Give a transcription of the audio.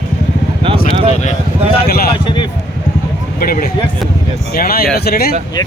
ಸಾಕಲ್ಲ? ಬಿಡಿ ಬಿಡಿ. ಅಣ್ಣ, ಇನ್ನೊಂದ್ಸರಿ ಹೇಳಿ.